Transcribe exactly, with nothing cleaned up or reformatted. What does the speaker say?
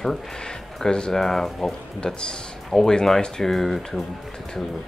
Because uh, well, that's always nice to, to, to, to